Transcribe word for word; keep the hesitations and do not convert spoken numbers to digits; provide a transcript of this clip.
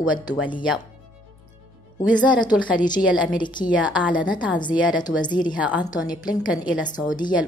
والدولية. وزارة الخارجية الأمريكية أعلنت عن زيارة وزيرها أنتوني بلينكن إلى السعودية.